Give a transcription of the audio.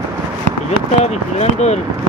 Y yo estaba vigilando el